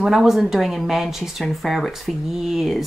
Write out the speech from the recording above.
When I wasn't doing in Manchester and Frailworks for years,